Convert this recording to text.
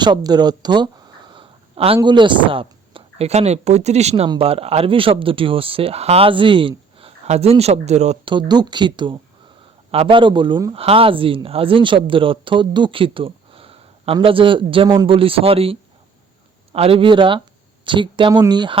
শব্দের অর্থ আঙ্গুলের ছাপ। এখানে 35 নাম্বার আরবি শব্দটি হচ্ছে হাজিন। হাজিন শব্দের অর্থ দুঃখিত। আবারও বলুন হাজিন। হাজিন শব্দের অর্থ দুঃখিত। আমরা যেমন বলি সরি, আরবিরা ঠিক তেমনই।